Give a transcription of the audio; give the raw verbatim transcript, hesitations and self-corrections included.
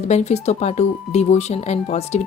బెనిఫిట్స్తో పాటు devotion and positivity.